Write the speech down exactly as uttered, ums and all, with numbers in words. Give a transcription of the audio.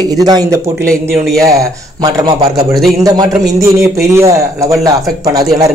இதுதான் இந்த போட்டியில் இந்தியனுடைய மாற்றமாக பார்க்கப்படுது. இந்த மாற்றம் இந்திய அணியை பெரிய லெவலில் அஃபெக்ட் பண்ணாது. ஏன்னா